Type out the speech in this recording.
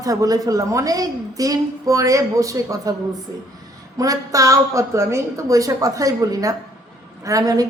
কথা বলে ফেললাম, অনেক দিন পরে বসে কথা বলছি, মানে তাও কত, আমি তো বসে কথাই বলি না। আর আমি অনেক।